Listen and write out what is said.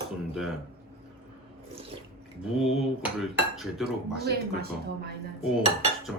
있었는데 무를 제대로 맛이 무의 맛이 더 많이 나지. 오, 진짜.